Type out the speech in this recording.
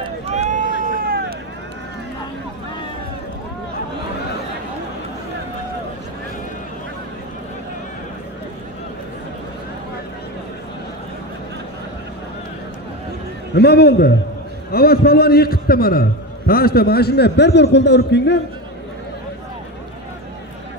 Nima bo'ldi? Avaz polvon yiqitdi mana. Tashla, mana shunday bir-bir qo'lda urib kelinglar.